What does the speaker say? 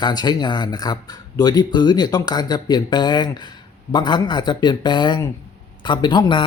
การใช้งานนะครับ โดยที่พื้นเนี่ยต้องการจะเปลี่ยนแปลง บางครั้งอาจจะเปลี่ยนแปลงทำเป็นห้องน้ำ